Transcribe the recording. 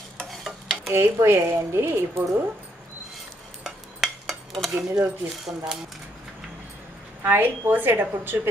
వేగిపోయాయండి. ఇప్పుడు ఒక గిన్నెలోకి తీసుకుందాము. ఆయిల్ పోసేటప్పుడు.